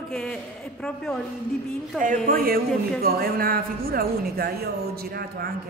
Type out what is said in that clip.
Che è proprio il dipinto che Poi è unico, è una figura unica. Io ho girato anche